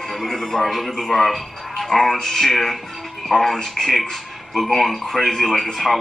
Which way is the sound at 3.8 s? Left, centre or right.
Centre.